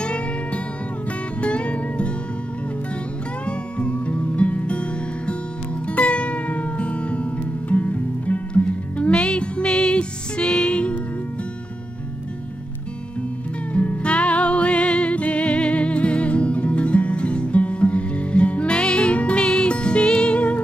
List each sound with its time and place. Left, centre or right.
0.0 s music: left
3.4 s music: left
13.7 s music: left